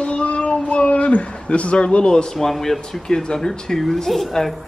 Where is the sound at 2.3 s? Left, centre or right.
Centre.